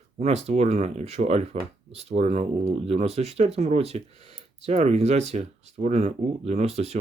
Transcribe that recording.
Вона створена, якщо Альфа створена у 94-му році, ця організація створена у 97.